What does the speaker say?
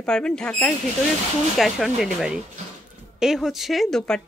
পারবেন। ঢাকার ভিতরে full cash on delivery. এই হচ্ছে দোপাট্টা।